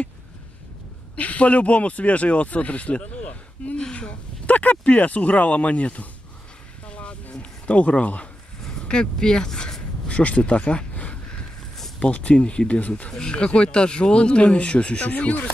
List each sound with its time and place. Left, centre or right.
1.1 s speech: left
4.5 s speech: left
6.9 s music: left
7.6 s speech: left
8.8 s speech: left
10.0 s a sound: left
12.0 s speech: left
13.3 s speech: left